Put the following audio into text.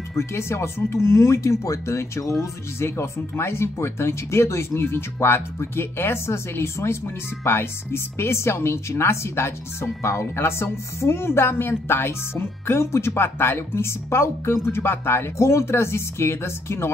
Porque esse é um assunto muito importante. Eu ouso dizer que é o assunto mais importante de 2024, porque essas eleições municipais, especialmente na cidade de São Paulo, elas são fundamentais como campo de batalha, o principal campo de batalha contra as esquerdas que nós